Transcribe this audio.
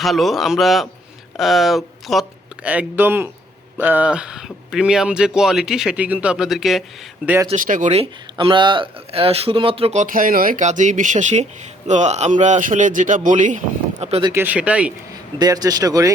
ভালো। আমরা একদম প্রিমিয়াম যে কোয়ালিটি সেটি কিন্তু আপনাদেরকে দেওয়ার চেষ্টা করি। আমরা শুধুমাত্র কথাই নয়, কাজেই বিশ্বাসী। তো আমরা আসলে যেটা বলি আপনাদেরকে সেটাই দেওয়ার চেষ্টা করি।